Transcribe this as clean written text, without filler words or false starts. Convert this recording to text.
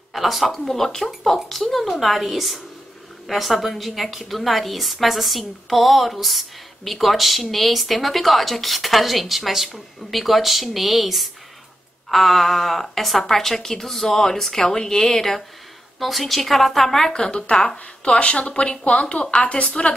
Ela só acumulou aqui um pouquinho no nariz, nessa bandinha aqui do nariz, mas assim, poros, bigode chinês, tem meu bigode aqui, tá, gente? Mas tipo, bigode chinês, essa parte aqui dos olhos, que é a olheira, não senti que ela tá marcando, tá? Tô achando, por enquanto, a textura